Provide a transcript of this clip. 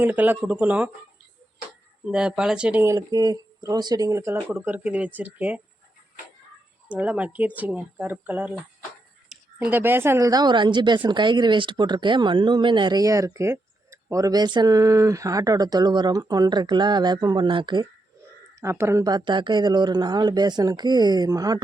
எங்களுக்கெல்லாம் கொடுக்கணும். இந்த பழச்செடிங்களுக்கு, ரோஸ் செடிங்களுக்கெல்லாம் கொடுக்கறதுக்கு இது வச்சுருக்கேன். நல்லா மக்கிருச்சுங்க கருப்பு கலரில். இந்த பேசனில் தான் ஒரு 5 பேசன் காய்கறி வேஸ்ட் போட்டிருக்கேன். மண்ணுமே நிறையா இருக்குது. ஒரு பேசன் ஆட்டோட தொழு உரம், 1.5 கிலோ வேப்பம் புண்ணாக்கு. அப்புறம்னு பார்த்தாக்கா இதில் ஒரு 4 பேசனுக்கு மாட்டு.